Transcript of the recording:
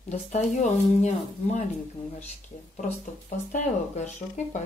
Достаю, он у меня в маленьком горшке. Просто поставила в горшок и